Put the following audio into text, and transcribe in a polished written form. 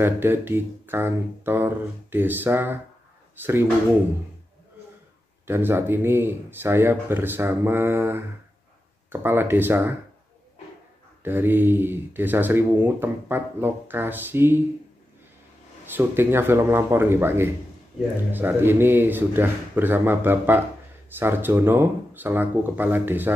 Berada di kantor Desa Sriwungu. Dan saat ini saya bersama kepala desa dari Desa Sriwungu, tempat lokasi syutingnya film Lampor nih Pak nggih. Ya, saat ini sudah bersama Bapak Sarjono selaku kepala desa.